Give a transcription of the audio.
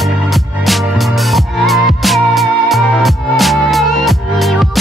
(no speech)